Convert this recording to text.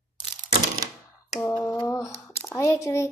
Oh, I actually.